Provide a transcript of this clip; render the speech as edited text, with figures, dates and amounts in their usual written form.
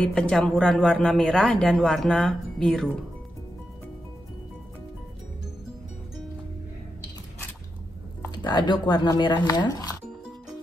Pencampuran warna merah dan warna biru. Kita aduk warna merahnya.